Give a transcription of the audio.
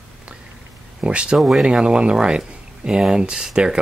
And we're still waiting on the one on the right. And there it goes.